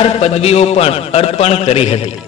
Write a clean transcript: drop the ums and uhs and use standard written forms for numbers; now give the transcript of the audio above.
પદવીઓ પણ અર્પણ કરી હતી.